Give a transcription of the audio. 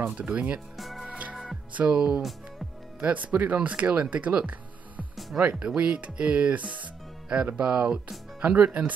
Around to doing it. So let's put it on the scale and take a look. Right, the weight is at about 100.